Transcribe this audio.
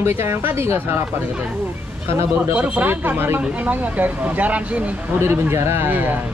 Beca yang tadi nggak sarapan katanya. Karena baru dapat 5.000. Emangnya dari Banjaran sini. Oh, dari Banjaran. Iya.